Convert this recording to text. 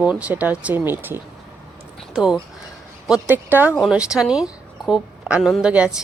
বোন, সেটা হচ্ছে মিথি। তো প্রত্যেকটা অনুষ্ঠানই খুব আনন্দ গেছে।